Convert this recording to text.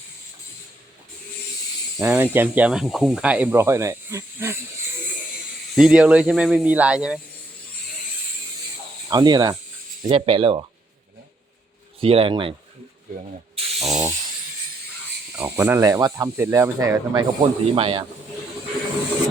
นะมันแจมแจมมันคุ้มค่าM100หน่อย สีเดียวเลยใช่ไหมไม่มีลายใช่ไหม เอาเนี่ยนะไม่ใช่แปะแล้วเหรอ สีอะไรข้างใน เหลืองไง อ๋อ อ๋อก็นั่นแหละว่าทำเสร็จแล้วไม่ใช่เหรอทำไมเขาพ่นสีใหม่อ่ะ?